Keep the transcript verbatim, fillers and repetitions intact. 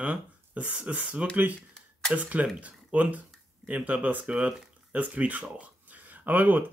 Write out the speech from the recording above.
Ja, es ist wirklich, es klemmt. Und, eben habt ihr es gehört, es quietscht auch. Aber gut.